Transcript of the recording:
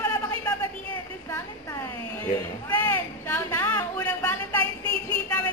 Wala ba kayo babatiin this Valentine? Yun, no? Friend, shout out! Ang unang Valentine's Day treat namin.